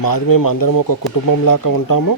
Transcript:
మాది మేము అందరం ఒక కుటుంబం లాగా ఉంటాము.